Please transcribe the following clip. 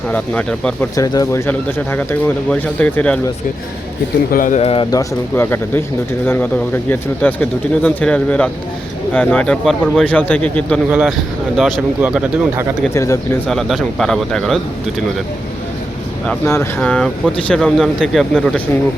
রাত 9টার পর পর ছেড়ে যাবে বরিশাল উদ্দেশ্যে ঢাকা থেকে, এবং বরিশাল থেকে ছেড়ে আসবে আজকে কীর্তনখোলা 10 এবং কুয়াকাটা 2। দুটি নৌযান গতকালকে গিয়েছিল, তো আজকে দুটি নৌযান ছেড়ে আসবে রাত 9টার পর পর বরিশাল থেকে কীর্তনখোলা 10 এবং কুয়াকাটা 2, এবং ঢাকা থেকে ছেড়ে যাবে প্রিন্স আলা 10 এবং পারাবত 11, দুটি নৌযান। আপনার 25শে রমজান থেকে আপনার রোটেশন।